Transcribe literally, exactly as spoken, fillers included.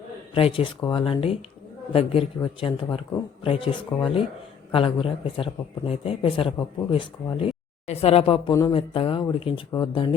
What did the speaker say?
Fry చేసుకోవాలండి. దగ్గరికి వచ్చేంత వరకు ఫ్రై చేసుకోవాలి. కలగూర పెసరపప్పునైతే పెసరపప్పు వేసుకోవాలి. పెసరపప్పును మెత్తగా ఉడికించుకోవద్దండి.